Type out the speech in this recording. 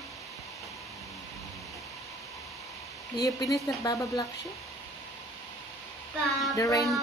You finish that Baba Black Sheep? Baba. The rain.